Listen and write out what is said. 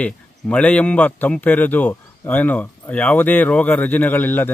ಮಳೆ ಎಂಬ ತಂಪೆರೆದು ಏನು ಯಾವುದೇ ರೋಗ ರುಜಿನಗಳಿಲ್ಲದೆ.